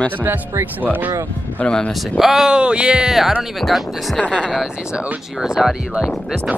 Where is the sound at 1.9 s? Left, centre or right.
Centre.